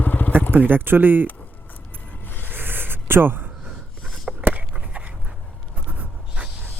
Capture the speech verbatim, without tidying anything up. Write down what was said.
এক minute, actually চ।